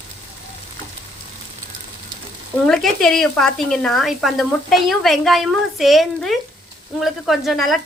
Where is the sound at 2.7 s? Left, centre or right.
Centre.